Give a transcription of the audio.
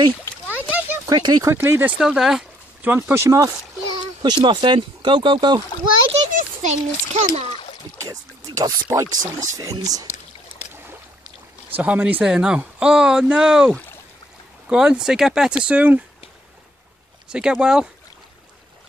Quickly, quickly, they're still there. Do you want to push him off? Yeah. Push him off then. Go, go, go. Why did his fins come up? Because he got spikes on his fins. So how many's there now? Oh no! Go on, say get better soon. Say get well.